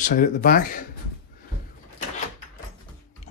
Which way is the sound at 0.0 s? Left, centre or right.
Centre.